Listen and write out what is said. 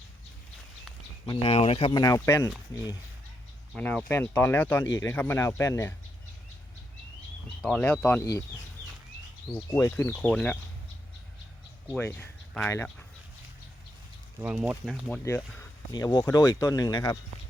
มะนาวนะครับมะนาวแป้นนี่ มะนาวแป้นตอนแล้วตอนอีกนะครับมะนาวแป้นเนี่ย ตอนแล้วตอนอีก ดูกล้วยขึ้นโคนแล้ว กล้วยตายแล้ว ระวังมดนะมดเยอะนี่อะโวคาโดอีกต้นหนึ่งนะครับ